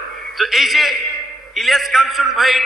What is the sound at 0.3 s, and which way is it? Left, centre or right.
A man's voice, centre.